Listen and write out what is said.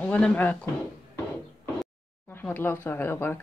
وأنا معاكم. ورحمة الله تعالى وبركاته.